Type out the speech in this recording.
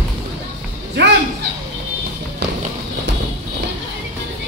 Jump!